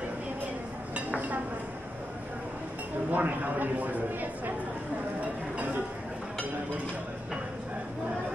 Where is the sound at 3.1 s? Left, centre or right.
Right.